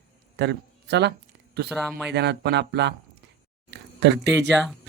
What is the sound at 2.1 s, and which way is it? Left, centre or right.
Speech, right.